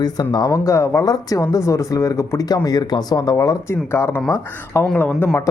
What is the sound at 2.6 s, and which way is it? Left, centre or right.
Speech, left.